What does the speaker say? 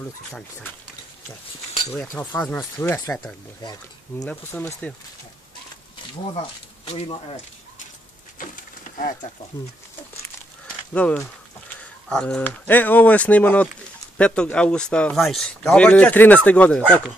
Stani, stani. Tu je trofazna struja, sve to je. Lepo se namestio. Voda, tu ima, e. E, tako. Dobro. E, ovo je snimano od 5. avgusta 20. 2013. godine, tako?